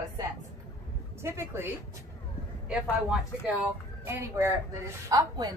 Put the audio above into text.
Of sense. Typically, if I want to go anywhere that is upwind.